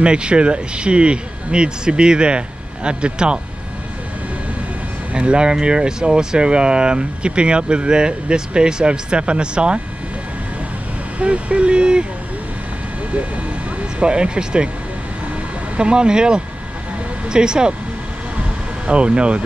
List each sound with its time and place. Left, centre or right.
0.0 s speech: right
5.1 s speech: right
11.1 s speech: right
13.9 s speech: right
15.7 s speech: right
18.9 s speech: right